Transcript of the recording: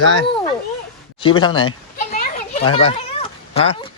ได้ ชี้ไปทางไหน เห็นแล้วเห็น ไปไปฮะ